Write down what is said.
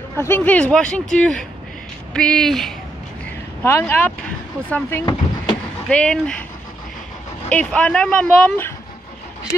I think there's washing to be hung up or something. Then if I know my mom, she